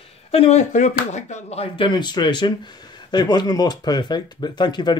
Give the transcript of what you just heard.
Anyway, I hope you liked that live demonstration. It wasn't the most perfect, but thank you very